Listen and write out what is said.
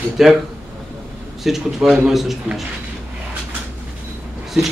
За тях всичко това е едно и също нещо. Всички.